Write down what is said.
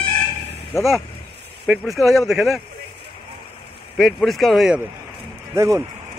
দাদা পেট পরিষ্কার হয়ে যাবে তো খেলে? পেট পরিষ্কার হয়ে যাবে। দেখুন।